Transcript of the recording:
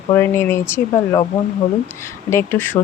করে নিয়ে নিয়েছি। এবার লবণ, হলুদ আর একটু।